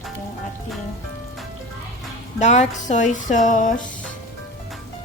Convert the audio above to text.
Yung ating dark soy sauce.